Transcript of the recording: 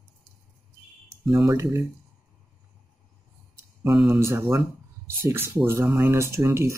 Now multiply 1 1 za 1, 6 4 za minus 20.